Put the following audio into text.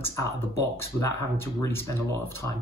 Out of the box without having to really spend a lot of time.